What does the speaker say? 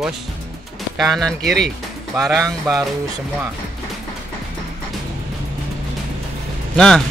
Bos. Kanan kiri barang baru semua. Nah,